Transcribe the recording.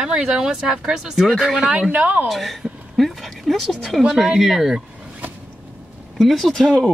Memories. I don't want us to have Christmas together when I know. We have fucking mistletoes right here. The mistletoe.